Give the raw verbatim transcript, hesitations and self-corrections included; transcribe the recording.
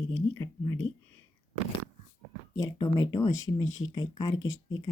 ಇದ್ದೀನಿ ಕಟ್ ಮಾಡಿ. ಎರಡು ಟೊಮೆಟೊ, ಹಸಿಮೆಣ್ಸಿನ್ಕಾಯಿ, ಖಾರಕ್ಕೆ ಎಷ್ಟು ಬೇಕು.